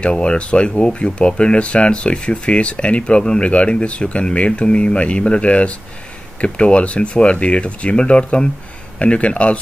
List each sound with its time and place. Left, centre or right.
0.0 s speech: left